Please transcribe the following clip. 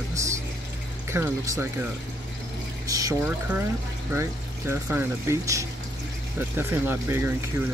This kind of looks like a shore crab, right? That I find on the beach, but definitely a lot bigger and cuter.